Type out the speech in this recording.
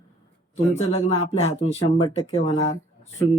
तुमचं लग्न आपल्या हातून 100% होणार. सुंदर.